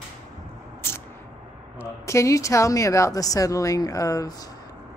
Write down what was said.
Can you tell me about the settling of